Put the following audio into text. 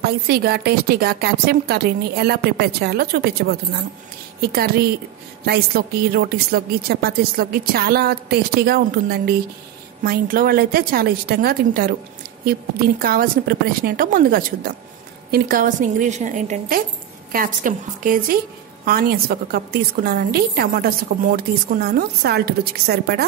స్పైసీగా టేస్టీగా క్యాప్సికమ్ కర్రీని ఎలా ప్రిపేర్ చేయాలో చూపించబోతున్నాను. ఈ కర్రీ రైస్లోకి, రోటీస్లోకి, చపాతీస్లోకి చాలా టేస్టీగా ఉంటుందండి. మా ఇంట్లో వాళ్ళైతే చాలా ఇష్టంగా తింటారు. దీనికి కావాల్సిన ప్రిపరేషన్ ఏంటో ముందుగా చూద్దాం. దీనికి కావాల్సిన ఇంగ్రీడియంట్ ఏంటంటే capsicum half KG, onions ఒక కప్ తీసుకున్నానండి, టమాటోస్ ఒక 3 తీసుకున్నాను, సాల్ట్ రుచికి సరిపడా.